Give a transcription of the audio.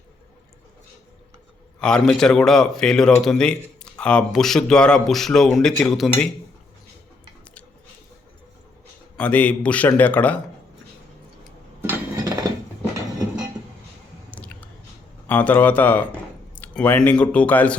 Armature కూడా failure అవుతుంది. ఆ బుష్ ద్వారా బుష్లో ఉండి తిరుగుతుంది. అది బుష్ అండి అక్కడ. ఆ తర్వాత వైండింగ్ 2 కాయిల్స్.